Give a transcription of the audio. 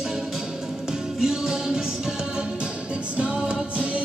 You'll understand it's not.